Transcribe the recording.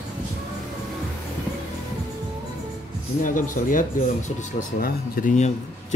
Ini agak bisa lihat dia udah masuk di sela-sela, jadinya.